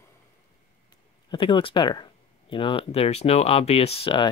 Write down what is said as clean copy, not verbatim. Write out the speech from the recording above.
I think it looks better. You know, there's no obvious